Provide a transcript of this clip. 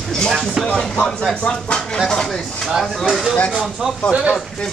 Motion serving, palms in front, front Max, please. Please, Max. On top. Service.